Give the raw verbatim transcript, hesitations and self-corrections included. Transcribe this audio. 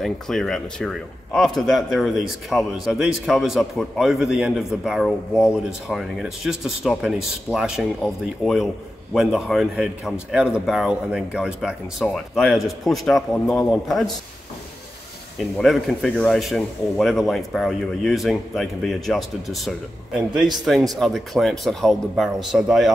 And clear out material. After that, there are these covers. So these covers are put over the end of the barrel while it is honing, and it's just to stop any splashing of the oil when the hone head comes out of the barrel and then goes back inside. They are just pushed up on nylon pads. In whatever configuration or whatever length barrel you are using, they can be adjusted to suit it. And these things are the clamps that hold the barrel. So they are